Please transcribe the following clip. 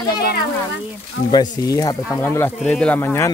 Pues sí, hija, pero estamos hablando a las 3 de la mañana.